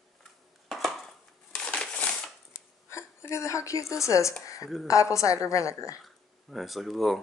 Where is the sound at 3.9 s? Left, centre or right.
Left.